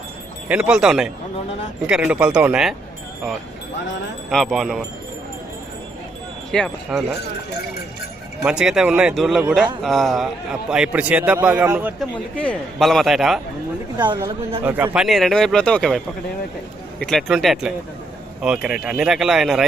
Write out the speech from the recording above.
ఎన్ని పళ్ళతో ఉన్నాయి? ఇంకా రెండు పళ్ళతో ఉన్నాయా? ఓకే. బాగున్నామా? అవునా, మంచిగా అయితే ఉన్నాయి దూడలో కూడా. ఇప్పుడు చేద్దాం బాగా బలమతాయట. ఓకే, పని రెండు వైపులతో ఒకే వైపు ఇట్లా ఎట్లుంటే అట్లే. Okay, right. అన్ని రకాల ఆయన.